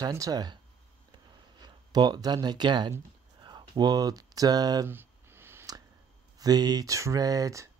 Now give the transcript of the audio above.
Centre. But then again, would the trade